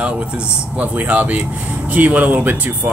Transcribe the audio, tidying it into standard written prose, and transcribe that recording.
Out with his lovely hobby. He went a little bit too far.